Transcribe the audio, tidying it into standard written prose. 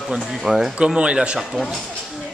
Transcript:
Point de vue. Ouais. Comment est la charpente?